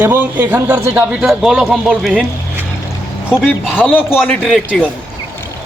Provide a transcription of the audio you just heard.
এবং এখানকার যে গাভীটা গলকম্বলবিহীন, খুবই ভালো কোয়ালিটির একটি গাভী।